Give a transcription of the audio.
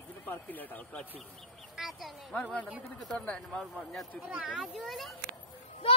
ഇതിന് പറക്കില്ല കേട്ടോ, കാച്ചു. വേണ്ട, നിക്ക് നിക്ക്, തൊണ്ട ഞാൻ. രാജുവിനെ.